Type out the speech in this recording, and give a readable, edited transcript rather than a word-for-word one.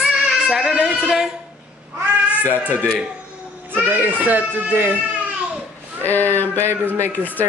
Saturday today? Saturday. Today is Saturday. And baby's making stir.